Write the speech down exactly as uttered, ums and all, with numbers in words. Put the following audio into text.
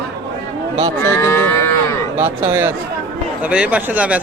বাচ্চাই কিন্তু বাচ্চা হয়ে আছে। তবে এই পাশে যাবে।